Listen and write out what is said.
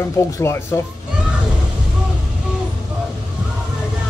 Turn Paul's lights off.